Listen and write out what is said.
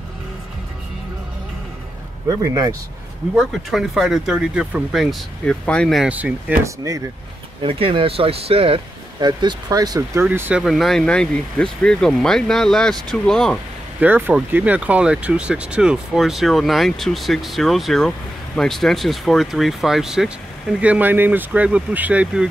Very nice. We work with 25 to 30 different banks if financing is needed. And again, as I said, at this price of $37,990, this vehicle might not last too long. Therefore, give me a call at 262-409-2600. My extension is 4356. And again, my name is Greg with Boucher Buick.